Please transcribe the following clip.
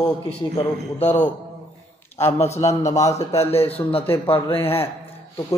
किसी का रुख उधर हो। आप मसलन नमाज से पहले सुन्नतें पढ़ रहे हैं तो कोई।